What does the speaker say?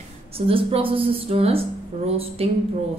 So this process is known as roasting process.